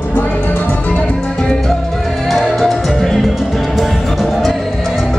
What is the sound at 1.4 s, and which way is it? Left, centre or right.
Music, centre.